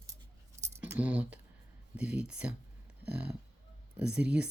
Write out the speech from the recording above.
От, дивіться, зріз.